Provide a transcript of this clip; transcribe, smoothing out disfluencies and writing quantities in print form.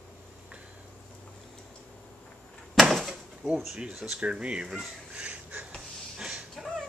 Oh, jeez, that scared me even. Come on.